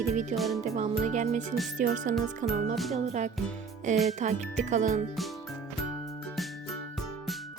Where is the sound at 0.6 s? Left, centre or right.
Right.